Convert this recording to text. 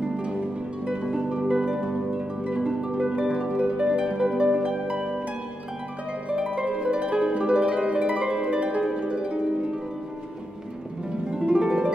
(no speech)